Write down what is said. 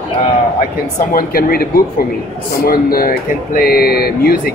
Someone can read a book for me. Someone can play music.